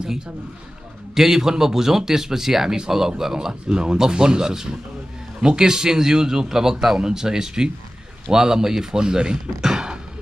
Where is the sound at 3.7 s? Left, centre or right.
Right.